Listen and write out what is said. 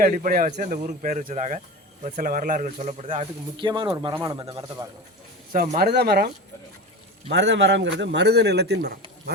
அடிப்படையாக வச்சு அந்த ஊருக்கு பேர் வச்சதாக ஒரு சில வரலாறுகள் சொல்லப்படுது. அதுக்கு முக்கியமான ஒரு மரமாக நம்ம அந்த மரத்தை பார்க்கலாம். ஸோ மருத மரம்ங்கிறது மருத நிலத்தின் மரம்.